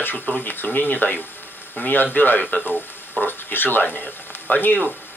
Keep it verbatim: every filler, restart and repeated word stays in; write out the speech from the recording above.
Хочу трудиться, мне не дают. У меня отбирают это просто желание это. Они.